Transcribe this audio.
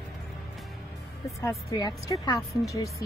This has 3 extra passenger seats.